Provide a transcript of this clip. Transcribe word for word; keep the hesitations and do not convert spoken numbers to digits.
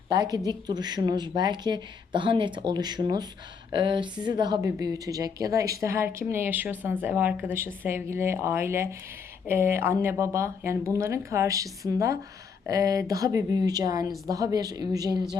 Belki dik duruşunuz, belki daha net oluşunuz e, sizi daha bir büyütecek. Ya da işte her kimle yaşıyorsanız, ev arkadaşı, sevgili, aile, e, anne baba, yani bunların karşısında e, daha bir büyüyeceğiniz, daha bir yüceleceğiniz.